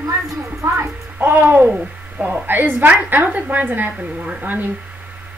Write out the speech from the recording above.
Reminds me of Vine. Oh, is Vine? I don't think Vine's an app anymore. I mean,